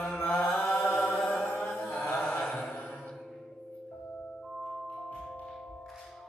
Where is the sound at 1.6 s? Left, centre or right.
Left.